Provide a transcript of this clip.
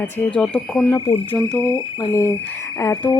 আছে যতক্ষণ না পর্যন্ত মানে এত।